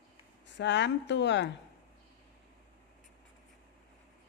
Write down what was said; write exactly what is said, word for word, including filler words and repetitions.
สามตัว